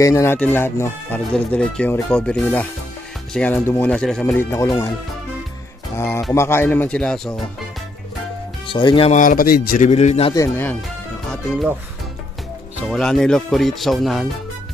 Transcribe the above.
Na natin lahat, no, para dire-diretso yung recovery nila. Kasi nga nandun muna sila sa maliit na kulungan. Kumakain naman sila, so ayun nga mga kalapatids, reveal ulit natin. Ayan, yung ating loft. So wala na yung loft ko rito sa unahan.